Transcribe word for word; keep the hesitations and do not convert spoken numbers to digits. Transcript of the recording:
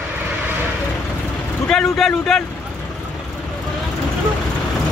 Budal, budal, budal.